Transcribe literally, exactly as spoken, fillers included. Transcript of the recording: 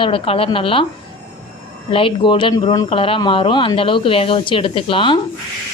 அதோட கலர் நல்லா light golden brown கலராக மாறும். அந்த அளவுக்கு வேக வச்சு எடுத்துக்கலாம்.